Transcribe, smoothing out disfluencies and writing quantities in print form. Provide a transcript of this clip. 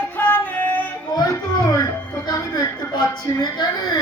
এখানে। ওই তুই, তোকে আমি দেখতে পাচ্ছি না কেন?